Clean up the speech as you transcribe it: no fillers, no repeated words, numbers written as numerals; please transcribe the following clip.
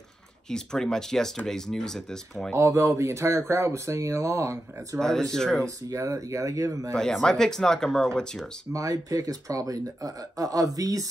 He's pretty much yesterday's news at this point. Although the entire crowd was singing along at Survivor Series. True. You gotta give him that. But yeah, my pick's Nakamura. What's yours? My pick is probably of these.